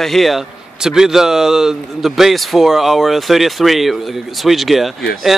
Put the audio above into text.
Here to be the base for our 33 switchgear. Yes.